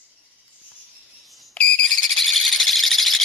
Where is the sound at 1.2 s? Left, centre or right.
Centre.